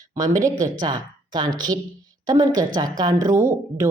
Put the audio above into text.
มันไม่ได้เกิดจากการคิด แต่มันเกิดจากการรู้โด